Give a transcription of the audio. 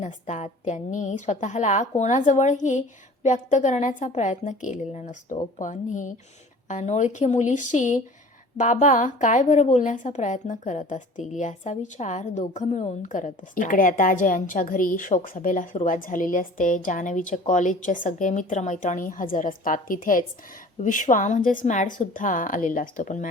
नसतात. त्यांनी स्वतःला कोणाजवळही व्यक्त करण्याचा प्रयत्न केलेला नसतो. पण ही अनोळखी मुलीशी बाबा काय बरं बोलण्याचा प्रयत्न करत असतील याचा विचार दोघं मिळून करत असतात. इकडे आता जयांच्या घरी शोकसभेला सुरुवात झालेली असते. जान्हवीचे कॉलेजचे सगळे मित्रमैत्रिणी हजर असतात. तिथेच विश्वा म्हणजेच मॅडसुद्धा आलेला असतो. पण